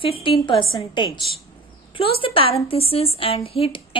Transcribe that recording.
15%. Close the parenthesis and hit